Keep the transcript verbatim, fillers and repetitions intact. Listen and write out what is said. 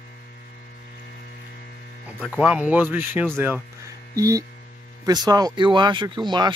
Ela tá com amor os bichinhos dela. E, pessoal, eu acho que o macho